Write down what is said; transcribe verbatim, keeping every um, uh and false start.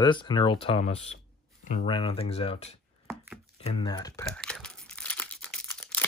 This and Earl Thomas rounding things out in that pack.